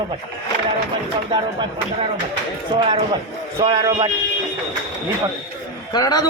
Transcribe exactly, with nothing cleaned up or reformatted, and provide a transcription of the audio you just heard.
रुपये, तेरा रुपये, चौदा रुपये, पंधरा रुपये, सोळा रुपये, सोळा रुपये. दीपक. खरडा.